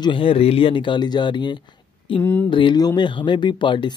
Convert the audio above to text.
जो है रैलियां निकाली जा रही हैं। इन रैलियों में हमें भी।